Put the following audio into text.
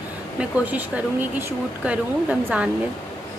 मैं कोशिश करूँगी कि शूट करूँ रमज़ान में।